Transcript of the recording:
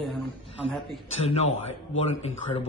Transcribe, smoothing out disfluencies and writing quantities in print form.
And I'm happy. Tonight, what an incredible